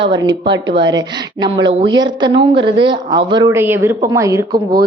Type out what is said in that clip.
அவர் நிப்பாட்டுவார். நம்மளை உயர்த்தணுங்கிறது அவருடைய விருப்பமாக இருக்கும்போது.